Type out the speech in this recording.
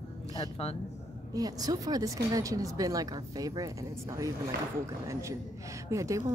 Had fun. Yeah, so far this convention has been like our favorite, and it's not even like a full convention. But yeah, day one.